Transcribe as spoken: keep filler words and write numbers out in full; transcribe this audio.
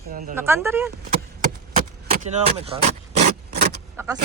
Nakaandar yan. Sino lang may trunk? Nakas.